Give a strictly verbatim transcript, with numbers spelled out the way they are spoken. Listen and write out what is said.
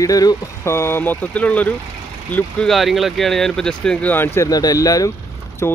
ഒരു മൊത്തത്തിലുള്ളൊരു ലുക്ക് കാര്യങ്ങളൊക്കെയാണ് ഞാനിപ്പോൾ ജസ്റ്റ് നിങ്ങൾക്ക് കാണിച്ചു തരുന്നത് കേട്ടോ. എല്ലാവരും.